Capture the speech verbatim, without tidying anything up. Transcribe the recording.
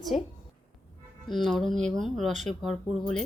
নরম এবং রসে ভরপুর বলে।